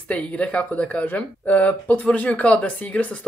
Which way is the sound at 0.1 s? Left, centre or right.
Left.